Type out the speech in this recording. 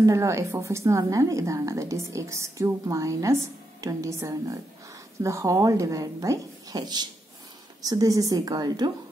ഉണ്ടല്ലോ, F of X എന്ന് പറഞ്ഞാൽ ഇതാണ്, that is x cube minus 27 വരും, the whole divide by h. So this is equal to